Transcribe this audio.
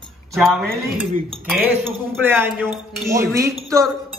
Chabeli, que es su cumpleaños, y Víctor,